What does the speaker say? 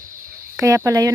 Kaya pala yun.